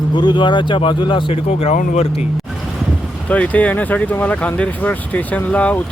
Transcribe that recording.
गुरुद्वाराच्या बाजूला सिडको ग्राउंडवरती. तर इथे येण्यासाठी तुम्हाला खांदेश्वर स्टेशनला.